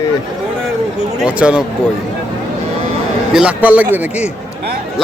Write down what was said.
95 কি লাখ পার লাগবে নাকি?